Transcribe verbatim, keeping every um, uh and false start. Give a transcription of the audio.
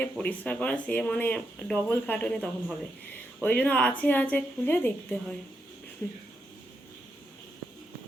পরিষ্কার করা, সে মানে ডবল খাটুনি তখন হবে। ওই জন্য আছে আছে খুলে দেখতে হয়।